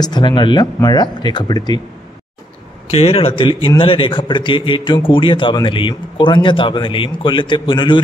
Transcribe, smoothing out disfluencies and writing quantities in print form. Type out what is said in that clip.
സ്ഥലങ്ങളിലും മഴ രേഖപ്പെടുത്തി. കേരളത്തിൽ ഇന്നലെ രേഖപ്പെടുത്തിയ ഏറ്റവും കൂടിയ താപനിലയും കുറഞ്ഞ താപനിലയും കൊല്ലത്തെ പുനലൂർ.